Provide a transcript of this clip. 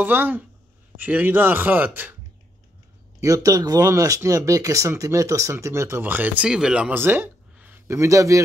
שירידה אחת יותר גבוהה מהשנייה בכסנטימטר, סנטימטר וחצי, ולמה זה? במידה.